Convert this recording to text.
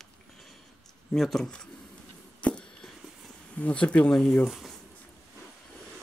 Метр. Нацепил на нее.